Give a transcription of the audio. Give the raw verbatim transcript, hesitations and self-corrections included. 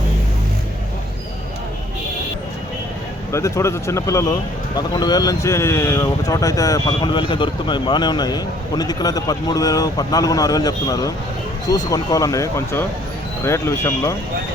అయితే చూడొచ్చు, చిన్నపిల్లలు పదకొండు వేల నుంచి ఒక చోట అయితే పదకొండు వేలకే దొరుకుతున్నాయి, బాగానే ఉన్నాయి. కొన్ని దిక్కులు అయితే పదమూడు వేలు, పద్నాలుగున్నర వేలు చెప్తున్నారు. చూసి కొనుక్కోవాలండి కొంచెం రేట్ల విషయంలో.